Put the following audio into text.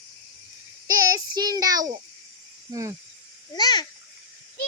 Taste ഉണ്ടാവും.